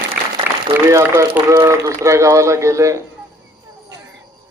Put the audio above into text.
तुम्ही आता कुठं दुसऱ्या गावाला गेले.